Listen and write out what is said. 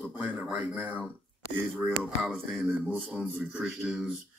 The planet right now, Israel, Palestine, and Muslims and Christians.